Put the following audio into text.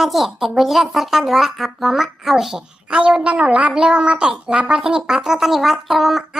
છે તે ગુજરાત સરકાર દ્વારા આપવામાં આવશે. આ યોજનાનો લાભ લેવા માટે લાભાર્થીની પાત્રતાની વાત કરવામાં.